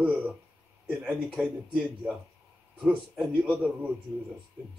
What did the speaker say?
Her in any kind of danger, plus any other road users in